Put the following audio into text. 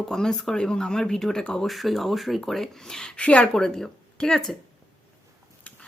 Comments করো এবং আমার ভিডিওটাকে অবশ্যই অবশ্যই করে শেয়ার করে দিও, ঠিক আছে?